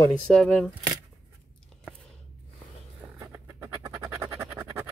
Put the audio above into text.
27.